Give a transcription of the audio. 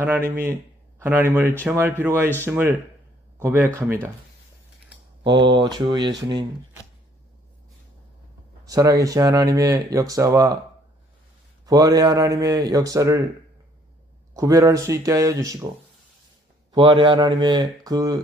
하나님을 체험할 필요가 있음을 고백합니다. 오 주 예수님, 살아계신 하나님의 역사와 부활의 하나님의 역사를 구별할 수 있게 하여 주시고, 부활의 하나님의 그